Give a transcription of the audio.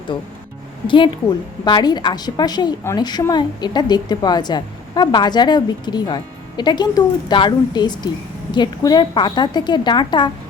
ঘেঁটকুল বাড়ির আশেপাশেই অনেক সময় এটা দেখতে পাওয়া যায় বা বাজারেও বিক্রি হয়। এটা কিন্তু দারুণ টেস্টি। ঘেটকুলের পাতা থেকে ডাঁটা।